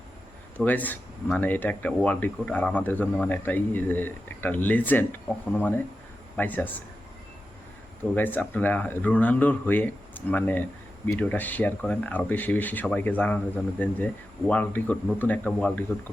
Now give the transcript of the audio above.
তো গাইস, মানে এটা একটা ওয়ার্ল্ড রেকর্ড, আর আমাদের জন্য মানে একটা লেজেন্ড এখনো মানে বাইচে আছে। তো গাইস, আপনারা রোনাল্ডোর হয়ে মানে ভিডিওটা শেয়ার করেন, আরও বেশি বেশি সবাইকে জানানোর জন্য দেন যে ওয়ার্ল্ড রেকর্ড, নতুন একটা ওয়ার্ল্ড রেকর্ড।